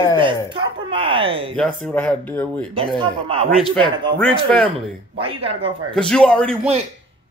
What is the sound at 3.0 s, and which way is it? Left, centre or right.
Speech, centre.